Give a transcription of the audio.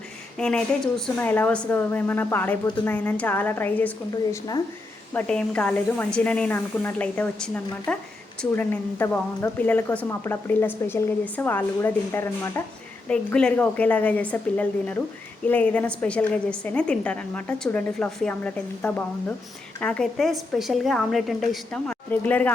నేనైతే చూస్తున్నా ఎలా వస్తుందో, ఏమైనా పాడైపోతుందా ఏందని చాలా ట్రై చేసుకుంటూ చేసిన, బట్ ఏం కాలేదు. మంచిగా నేను అనుకున్నట్లయితే వచ్చిందనమాట. చూడండి ఎంత బాగుందో. పిల్లల కోసం అప్పుడప్పుడు ఇలా స్పెషల్గా చేస్తే వాళ్ళు కూడా తింటారనమాట. రెగ్యులర్గా ఒకేలాగా చేస్తే పిల్లలు తినరు, ఇలా ఏదైనా స్పెషల్గా చేస్తేనే తింటారనమాట. చూడండి ఫ్లఫీ ఆమ్లెట్ ఎంత బాగుందో. నాకైతే స్పెషల్గా ఆమ్లెట్ అంటే ఇష్టం. రెగ్యులర్గా.